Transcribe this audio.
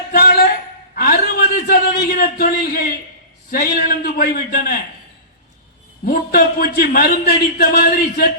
60% தொழில்கள் செயலிழந்து போய்விட்டன. மூட்டைப்பூச்சி மருந்தடித்த மாதிரி செத்து.